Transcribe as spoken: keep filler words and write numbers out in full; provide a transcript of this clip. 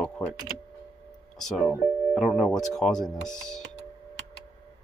Quick. So I don't know what's causing this.